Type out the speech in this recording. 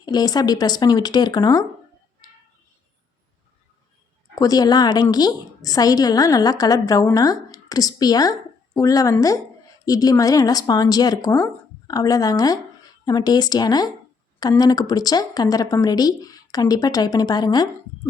லேசாக அப்படி ப்ரெஸ் பண்ணி விட்டுட்டே இருக்கணும். கொதியெல்லாம் அடங்கி சைட்லலாம் நல்லா கலர் ப்ரௌனாக கிறிஸ்பியாக உள்ளே வந்து இட்லி மாதிரி நல்லா ஸ்பாஞ்சியாக இருக்கும். அவ்வளோதாங்க, நம்ம டேஸ்டியான கந்தனுக்கு பிடிச்ச கந்தரப்பம் ரெடி. கண்டிப்பாக ட்ரை பண்ணி பாருங்கள்.